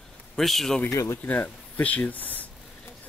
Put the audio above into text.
Richard's over here looking at fishes.